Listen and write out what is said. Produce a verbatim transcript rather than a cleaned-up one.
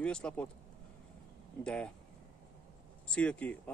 Művészlapot, de Silky.